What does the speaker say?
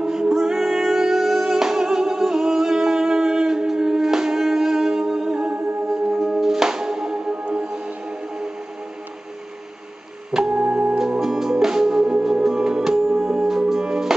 Real.